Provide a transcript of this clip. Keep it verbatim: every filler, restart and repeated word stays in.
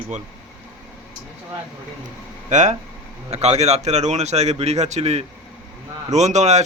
বল। হ্যাঁ, কালকে রাত্রেবেলা রোহনের সাথে বিড়ি খাচ্ছিলি। রোহন তো।